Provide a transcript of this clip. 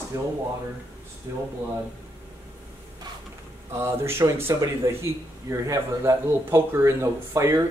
Still water, still blood. They're showing somebody the heat. You have that little poker in the fire.